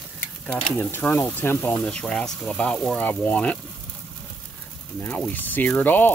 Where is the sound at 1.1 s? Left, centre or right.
Left.